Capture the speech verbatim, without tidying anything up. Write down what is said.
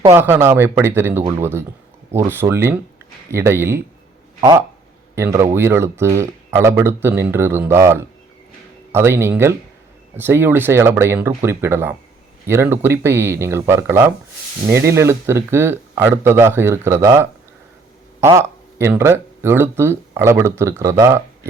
குறிப்பாக நாம் எப்படி தெரிந்து கொள்வது? ஒரு சொல்லின் இடையில் அ என்ற உயிரெழுத்து அளபெடுத்து நின்றிருந்தால் அதை நீங்கள் செய்யுளிசை அளபடை என்று குறிப்பிடலாம். இரண்டு குறிப்பை நீங்கள் பார்க்கலாம். நெடிலெழுத்திற்கு அடுத்ததாக இருக்கிறதா, அ என்ற எழுத்து அளபெடுத்திருக்கிறதா.